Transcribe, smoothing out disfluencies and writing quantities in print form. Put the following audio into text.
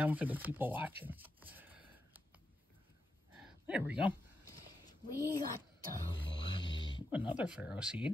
Down for the people watching. There we go. We got the one. Another Ferroseed.